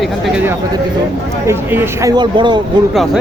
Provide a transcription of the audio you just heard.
এখান থেকে যে আপনাদের কিছু এই সাইওয়াল বড় গরুটা আছে।